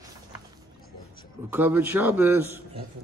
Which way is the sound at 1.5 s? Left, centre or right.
Centre.